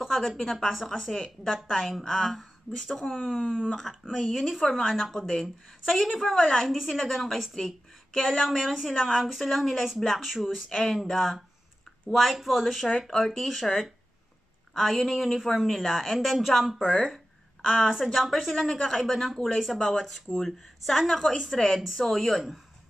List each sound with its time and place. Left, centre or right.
0.4 s speech: centre
1.1 s speech: centre
1.5 s speech: centre
3.3 s a woman's voice: centre
3.8 s speech: centre
6.4 s speech: centre
6.7 s a woman's voice: centre
10.7 s speech: centre
11.1 s speech: centre
13.5 s a woman's voice: centre
18.0 s speech: centre
21.7 s speech: centre